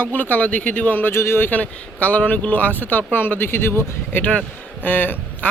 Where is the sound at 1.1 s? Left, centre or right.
Left.